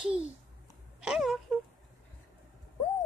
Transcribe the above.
T.